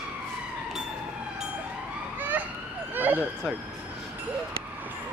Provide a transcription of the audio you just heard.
Look, so.